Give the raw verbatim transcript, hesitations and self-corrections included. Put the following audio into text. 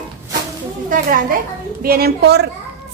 Está grande. Vienen por